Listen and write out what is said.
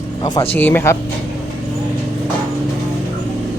เอาฝาชีไหมครับ